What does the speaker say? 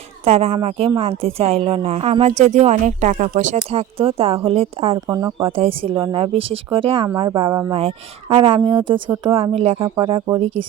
তারা আমাকে মানতে চাইলো না। আমার যদি অনেক টাকা পয়সা থাকতো তাহলে আর কোনো কথাই ছিল না, বিশেষ করে আমার বাবা মায়ের। আর আমিও তো ছোট, আমি লেখাপড়া করি, কিছু।